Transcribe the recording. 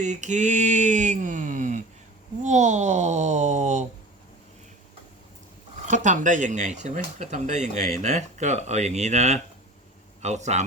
King ว้าว เขาทำได้ยังไงใช่ไหมเขาทำได้ยังไงนะ ก็เอาอย่างนี้นะ เอาสาม